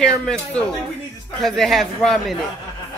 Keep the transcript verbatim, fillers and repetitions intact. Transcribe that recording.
Tiramisu, because it has rum in it.